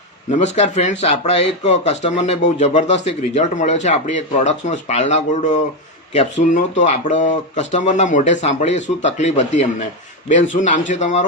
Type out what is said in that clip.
નમસ્કાર ફ્રેન્ડ્સ, આપણા એક કસ્ટમરને બહુ જબરદસ્ત એક રિઝલ્ટ મળ્યો છે આપણી એક પ્રોડક્ટ્સમાં, સ્પાલના ગોલ્ડ કેપ્સ્યુલનો. તો આપણો કસ્ટમરના મોઢે સાંભળીએ શું તકલીફ હતી એમને. બેન, શું નામ છે તમારું?